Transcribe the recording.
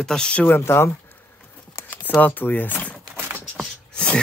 Taszyłem tam. Co tu jest?